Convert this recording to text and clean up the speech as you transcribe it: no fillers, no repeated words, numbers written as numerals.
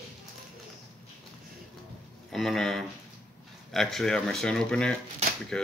I'm gonna actually have my son open it because